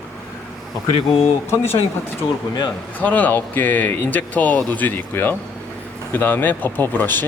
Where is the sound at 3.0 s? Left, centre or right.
Left.